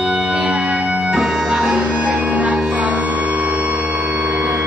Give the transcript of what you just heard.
Tanner, Rocky, Tracy Rock Shots, and then.